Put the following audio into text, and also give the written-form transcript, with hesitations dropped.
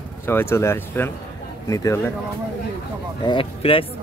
সবাই চলে আসবেন নিতে হলে। এক প্রাইস।